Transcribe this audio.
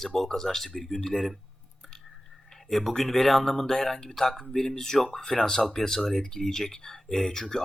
Bol kazançlı bir gün dilerim. Bugün veri anlamında herhangi bir takvim verimiz yok. Finansal piyasaları etkileyecek. Çünkü